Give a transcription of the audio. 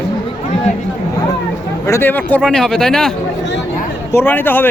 এটা তো এবার কোরবানি হবে, তাই না? কোরবানিতে হবে।